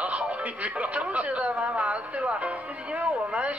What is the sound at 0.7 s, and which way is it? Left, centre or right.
Speech, right.